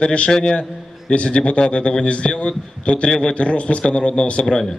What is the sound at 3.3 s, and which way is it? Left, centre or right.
Speech, left.